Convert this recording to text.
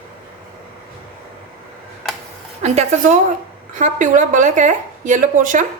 आणि त्याचा जो हा पिवळा बलक आहे, येलो पोर्शन.